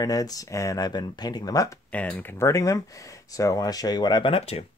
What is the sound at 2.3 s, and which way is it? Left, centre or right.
Speech, left.